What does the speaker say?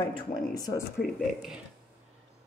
By 20, so it's pretty big.